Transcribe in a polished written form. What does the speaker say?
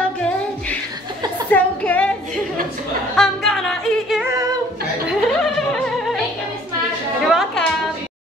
Good. So good. I'm gonna eat you. Thank you, Miss Maga. You're welcome.